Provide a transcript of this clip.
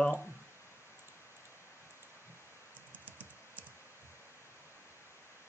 Well.